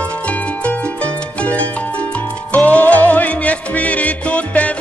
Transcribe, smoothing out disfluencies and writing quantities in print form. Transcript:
Hoy mi espíritu te